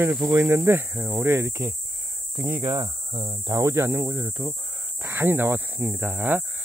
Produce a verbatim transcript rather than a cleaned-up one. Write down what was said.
을 보고 있는데 올해 이렇게 등이가 나오지 않는 곳에서도 많이 나왔습니다.